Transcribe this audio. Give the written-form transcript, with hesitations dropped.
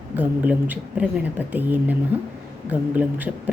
గం గ్లం క్షిప్రగణపతయే నమః. గం గ్లం క్షిప్ర.